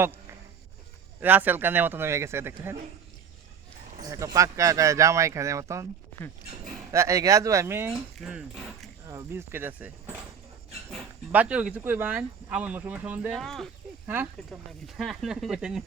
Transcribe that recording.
রাসেল খানের মতন হয়ে গেছে দেখলেন, একটা পাক্কা জামাই খানের মতন। এই রাজু আমি বীজ কেটেছে। বাচ্চাও কিছু কইবান আমার মৌসুমের সম্বন্ধে? হ্যাঁ।